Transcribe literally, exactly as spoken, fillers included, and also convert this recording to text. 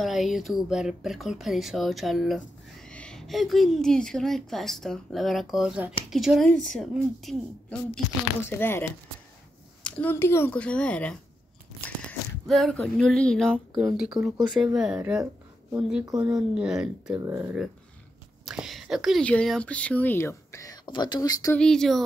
Youtuber per colpa dei social. E quindi secondo me è questa la vera cosa, che i giornalisti non, ti, non dicono cose vere. Non dicono cose vere. Vero cagnolino? Che non dicono cose vere? Non dicono niente vere. E quindi ci vediamo al prossimo video. Ho fatto questo video.